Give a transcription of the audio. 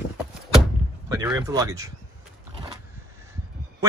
Plenty of room for luggage.